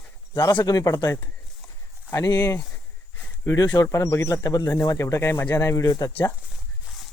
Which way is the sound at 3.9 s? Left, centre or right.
Left.